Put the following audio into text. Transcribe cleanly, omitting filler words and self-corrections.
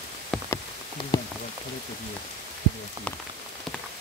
지리산 다방 8회 뒤에 찾아왔습니다.